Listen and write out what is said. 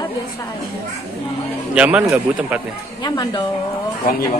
Biasa aja. Nyaman nggak Bu tempatnya? Nyaman dong. Wangi.